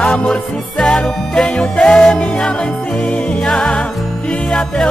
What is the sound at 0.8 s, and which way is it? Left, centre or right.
Music, centre.